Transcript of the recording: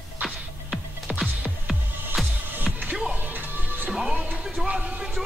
키워! 눈빛 좋아, 눈빛 좋아.